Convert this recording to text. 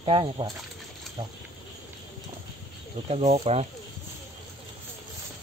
Cá nha các bạn. Rồi. Được cá rô các bạn.